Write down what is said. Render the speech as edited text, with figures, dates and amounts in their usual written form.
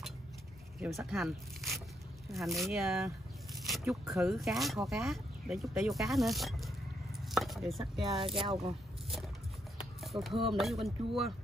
Rồi sắc hành. Sắc hành để chút khử cá, kho cá, để chút để vô cá nữa. Rồi sắc rau còn rau thơm để vô canh chua.